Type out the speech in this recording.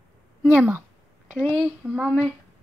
Nie ma. Czyli mamy.